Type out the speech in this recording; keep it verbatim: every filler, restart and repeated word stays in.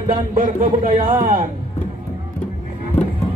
Dan berkebudayaan.